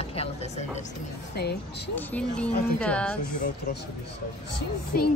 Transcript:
Aquela dessa deve ser mesmo. 7. Que lindas. Aqui, ó, só girar o troço ali, sai. 5.